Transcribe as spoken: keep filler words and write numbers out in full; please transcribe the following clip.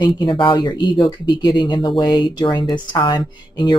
Thinking about. Your ego could be getting in the way during this time, and you're